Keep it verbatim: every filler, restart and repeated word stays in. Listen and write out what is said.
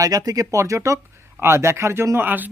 জায়গা থেকে পর্যটক আহ, দেখার জন্য আসবে।